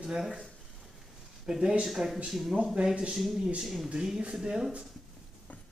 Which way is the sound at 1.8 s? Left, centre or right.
Centre.